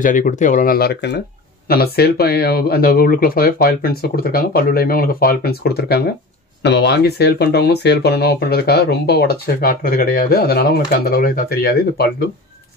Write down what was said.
ஜரி கொடுத்து எவ்வளோ நல்லா இருக்குன்னு. நம்ம சேல் பண்ணி அந்த உள்ளுக்குள்ள ஃபுல்லாகவே ஃபாயில் பிரிண்ட்ஸும் கொடுத்துருக்காங்க. பல்லுலையுமே உங்களுக்கு ஃபாயில் பிரிண்ட்ஸ் கொடுத்துருக்காங்க. நம்ம வாங்கி சேல் பண்ணுறவங்களும் சேல் பண்ணணும் அப்படின்றதுக்காக ரொம்ப உடச்சி காட்டுறது கிடையாது. அதனால உங்களுக்கு அந்த அளவுல இதாக தெரியாது. இது பல்லு.